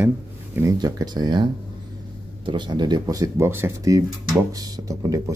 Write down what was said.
Ini jaket saya. Terus ada deposit box, safety box ataupun deposit.